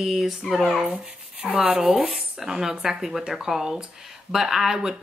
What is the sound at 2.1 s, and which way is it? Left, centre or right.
A woman's voice, centre.